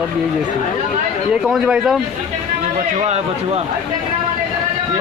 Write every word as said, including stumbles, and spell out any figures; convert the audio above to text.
अब ये जैसी। ये कौन सी भाई साहब? ये बछुआ है, बछुआ।